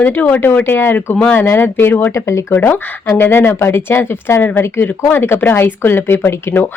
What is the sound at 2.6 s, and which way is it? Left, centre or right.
Speech, left.